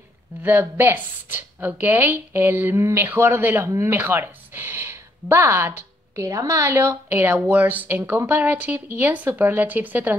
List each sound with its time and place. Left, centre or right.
0.4 s a woman's voice: right
6.1 s a woman's voice: right